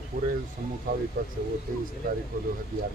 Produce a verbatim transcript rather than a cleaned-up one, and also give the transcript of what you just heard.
पूरे समूह का विपक्ष है वो तेईस तारीख को जो है बिहार।